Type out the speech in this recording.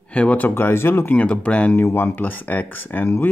Hey, what's up guys? You're looking at the brand new OnePlus X and we